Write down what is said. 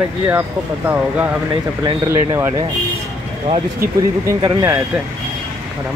कि आपको पता होगा हम नई स्प्लेंडर लेने वाले हैं, तो आज इसकी पूरी बुकिंग करने आए थे। और।